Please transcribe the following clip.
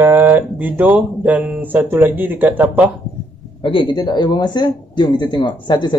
Bidor dan satu lagi dekat Tapah. Okey, kita tak payah buang masa, jom kita tengok satu-satu.